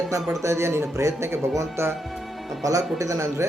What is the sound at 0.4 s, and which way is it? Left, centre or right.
Speech, right.